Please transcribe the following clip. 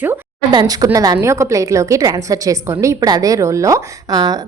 దంచుకున్న దాన్ని ఒక ప్లేట్లోకి ట్రాన్స్ఫర్ చేసుకోండి. ఇప్పుడు అదే రోల్లో.